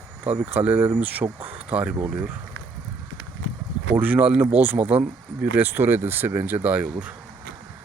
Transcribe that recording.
Tabii kalelerimiz çok tahrip oluyor. Orijinalini bozmadan bir restore edilse bence daha iyi olur.